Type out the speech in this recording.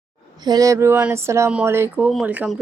Hello everyone, আসসালামু আলাইকুম, welcome to.